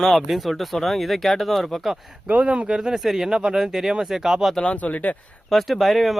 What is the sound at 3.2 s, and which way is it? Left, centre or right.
Speech, centre.